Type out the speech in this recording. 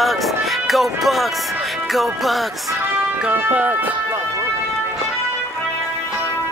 Bucks, go Bucks, go Bucks, go Bucks.